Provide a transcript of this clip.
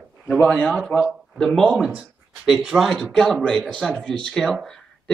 Why not? Well, the moment they try to calibrate a centrifuge scale,